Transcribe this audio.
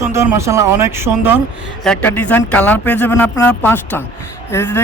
সুন্দর মাশাআল্লাহ, অনেক সুন্দর একটা ডিজাইন। কালার পেয়ে যাবেন আপনারা 5টা। এই যে।